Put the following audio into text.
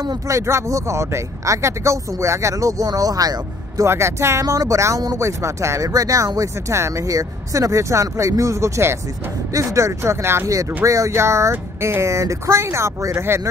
Want to play drop a hook all day. I got to go somewhere. I got a little going to Ohio. Do I got time on it, but I don't want to waste my time. And right now I'm wasting time in here, sitting up here trying to play musical chassis. This is Dirty Trucking out here at the rail yard, and the crane operator had